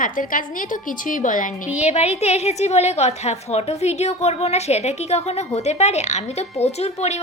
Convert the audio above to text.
হাতের কাজ নিয়ে তো কিছুই বলার নেই। বিয়ে বাড়িতে এসেছি বলে কথা, ফটো ভিডিও করব না সেটা কি কখনো হতে পারে? আমি তো প্রচুর পরিমাণ।